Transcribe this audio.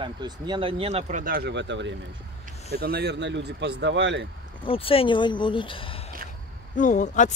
То есть не на продаже в это время еще. Это, наверное, люди поздавали. Оценивать будут. Ну,